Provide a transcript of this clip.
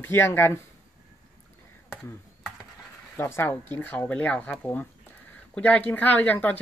เที่ยงกัน รอบเช้ากินข้าวไปแล้วครับผม คุณยายกินข้าวหรือยังตอน